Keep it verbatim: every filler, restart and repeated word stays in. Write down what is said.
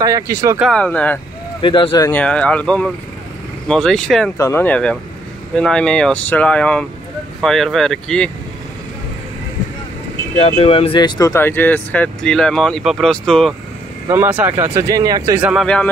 Jakieś lokalne wydarzenie, albo może i święto, no nie wiem. Bynajmniej ostrzelają fajerwerki. Ja byłem zjeść tutaj, gdzie jest Hetli Lemon i po prostu no masakra. Codziennie jak coś zamawiamy,